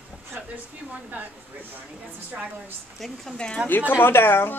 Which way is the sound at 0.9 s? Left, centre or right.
Right.